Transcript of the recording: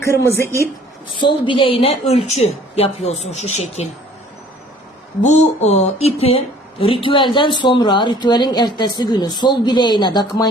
Kırmızı ip sol bileğine ölçü yapıyorsun şu şekil. Bu ipi ritüelden sonra, ritüelin ertesi günü sol bileğine takman.